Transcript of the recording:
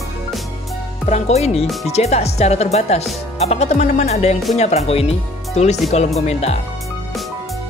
Perangko ini dicetak secara terbatas. Apakah teman-teman ada yang punya perangko ini? Tulis di kolom komentar.